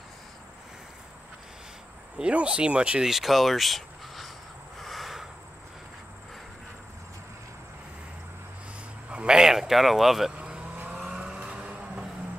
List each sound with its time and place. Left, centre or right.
2.1 s speech: centre
3.1 s speech: centre
4.7 s a sound: centre
9.1 s a sound: centre
10.3 s cattle: centre
11.0 s vehicle: centre